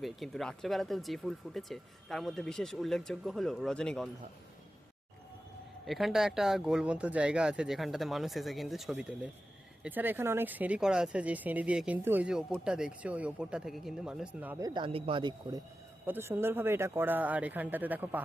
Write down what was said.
কিন্তু রাত্রেবেলাতেও যে ফুল ফুটেছে তার মধ্যে বিশেষ উল্লেখযোগ্য হলো রজনীগন্ধা। এখানটা একটা গোলবন্ত জায়গা আছে যেখানটাতে মানুষ এসে কিন্তু ছবি তোলে। এছাড়া এখানে অনেক সিঁড়ি করা আছে, যে সিঁড়ি দিয়ে কিন্তু ওই যে ওপরটা দেখছো, ওই ওপরটা থেকে কিন্তু মানুষ নামে ডান দিক বাঁ দিক করে। কত সুন্দরভাবে এটা করা। আর এখানটাতে দেখো।